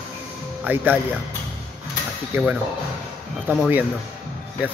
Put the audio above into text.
a Italia. Así que bueno, nos estamos viendo.